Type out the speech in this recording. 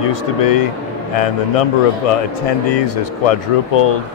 Used to be, and the number of attendees is quadrupled.